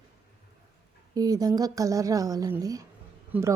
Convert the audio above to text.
ఈ విధంగా కలర్ రావాలండి.